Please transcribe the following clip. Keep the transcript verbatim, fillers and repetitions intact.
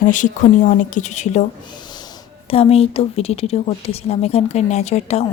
এখানে শিক্ষণীয় অনেক কিছু ছিল। তো আমি এই তো ভিডিও টিডিও করতেছিলাম। এখানকার নেচারটা।